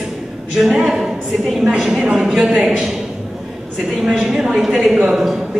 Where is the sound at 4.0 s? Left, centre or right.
Centre.